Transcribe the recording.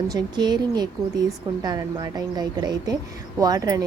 కొంచెం కేరింగ్ ఎక్కువ తీసుకుంటానమాట. ఇంకా ఇక్కడైతే వాటర్ అనేది.